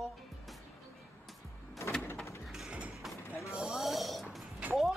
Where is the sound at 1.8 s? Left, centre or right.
Left.